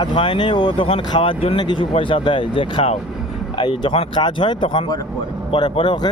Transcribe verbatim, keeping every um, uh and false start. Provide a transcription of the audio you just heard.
কাজ হয়নি, ও তখন খাওয়ার জন্য কিছু পয়সা দেয় যে খাও। আর যখন কাজ হয় তখন পরে পরে পরে ওকে।